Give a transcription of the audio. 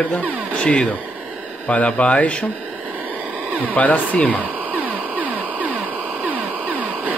Tiro para baixo e para cima.